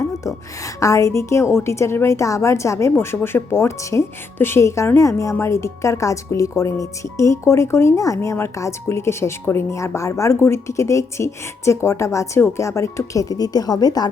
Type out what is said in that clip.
তো। আর এদিকে ও টিচারের বাড়িতে আবার যাবে, বসে বসে পড়ছে, তো সেই কারণে আমি আমার এদিককার কাজগুলি করে নিচ্ছি। এই করে করেই না আমি আমার কাজগুলিকে শেষ করে নিই। আর বারবার ঘড়ির দিকে দেখছি যে কটা বাজে, ওকে আবার একটু খেতে দিতে হবে।